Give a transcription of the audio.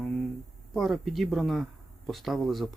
Пара підібрана, поставили, запустили.